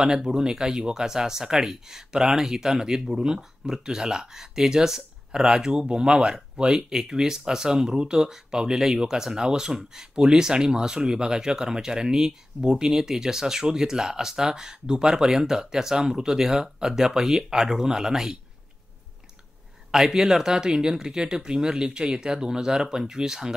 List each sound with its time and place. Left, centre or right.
0.0 s speech: centre
19.9 s speech: centre